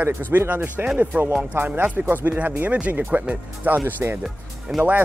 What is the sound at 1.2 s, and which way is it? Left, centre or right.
Speech, right.